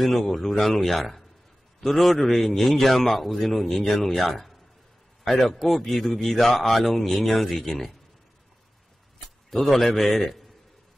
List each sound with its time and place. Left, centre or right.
0.0 s speech: centre
9.5 s speech: centre